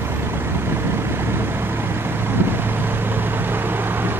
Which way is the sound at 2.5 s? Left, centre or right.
Right.